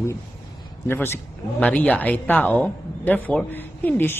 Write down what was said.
Therefore, si Maria ay tao, therefore, hindi.